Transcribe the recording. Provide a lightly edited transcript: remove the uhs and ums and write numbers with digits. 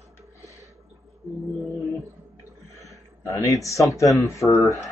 I need something for